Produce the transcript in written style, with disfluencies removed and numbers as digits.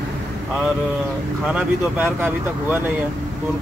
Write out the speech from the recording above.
और खाना भी दोपहर का अभी तक हुआ नहीं है, तो।